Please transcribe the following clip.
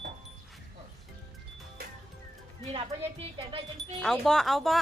นี่ล่ะพ่อใหญ่พี่อยากได้จังซี่ เอาบ่เอาบ่